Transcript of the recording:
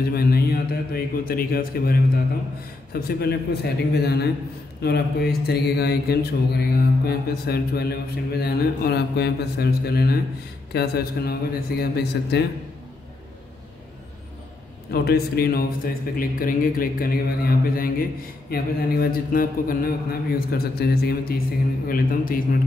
में नहीं आता है तो एक और तरीका उसके बारे में बताता हूँ। सबसे पहले आपको सेटिंग पे जाना है और आपको इस तरीके का आइकन शो करेगा। आपको यहाँ पे सर्च वाले ऑप्शन पे जाना है और आपको यहाँ पे सर्च कर लेना है। क्या सर्च करना होगा, जैसे कि आप देख सकते हैं auto screen off, तो इस पर क्लिक करेंगे। क्लिक करने के बाद यहाँ पे जाएंगे। यहाँ पे जाने के बाद जितना आपको करना है उतना आप यूज़ कर सकते हैं। जैसे कि मैं 30 सेकंड कर लेता हूँ, 30 मिनट।